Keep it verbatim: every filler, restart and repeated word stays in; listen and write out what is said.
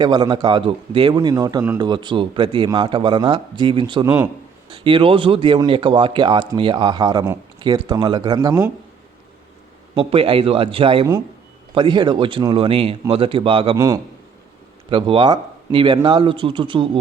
వలన కాదు, దేవుని నోట నుండి వచ్చు ప్రతి మాట వలన జీవించును. ఈరోజు దేవుని యొక్క వాక్య ఆత్మీయ ఆహారము కీర్తనల గ్రంథము ముప్పై ఐదు అధ్యాయము పదిహేడవ వచనంలోని మొదటి భాగము. ప్రభువా, నీవెన్నాళ్ళు చూచుచూ.